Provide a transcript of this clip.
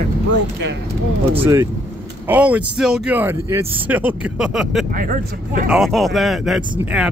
Broke that. Let's see. Oh, it's still good. It's still good. I heard some plastic. Oh, that snapped.